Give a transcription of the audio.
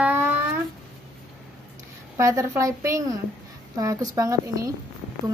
Butterfly pink, bagus banget ini.